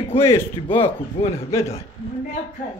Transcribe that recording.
Koje su ti, bako, bona, gledaj. Ma neka.